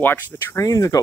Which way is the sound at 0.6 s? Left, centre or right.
Left.